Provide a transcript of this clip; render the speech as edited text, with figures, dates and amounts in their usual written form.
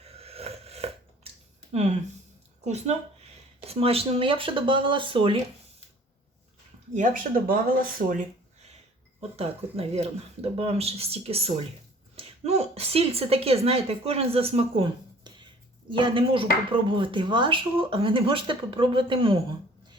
Вкусно, смачно. Но я б ще додала солі. Я б ще додала солі. Отак от, наверное. Добавимо ще стільки солі. Ну, сіль — це таке, знаєте, кожен за смаком. Я не можу попробувати вашого, а ви не можете попробувати мого.